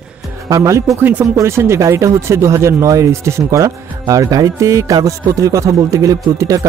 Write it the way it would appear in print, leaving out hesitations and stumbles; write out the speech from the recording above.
আর মালিক পক্ষ ইনফর্ম করেছেন যে গাড়িটা হচ্ছে 2009 রেজিস্ট্রেশন করা। আর গাড়িতে কাগজপত্রের কথা বলতে গেলে প্রতিটা